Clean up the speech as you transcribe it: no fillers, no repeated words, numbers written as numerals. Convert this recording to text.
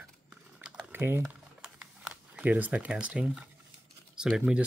Okay, here is the casting. So let me just